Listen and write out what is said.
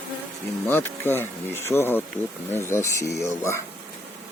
І матка нічого тут не засіяла.